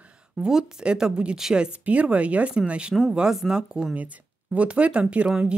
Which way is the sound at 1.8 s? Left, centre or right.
Right.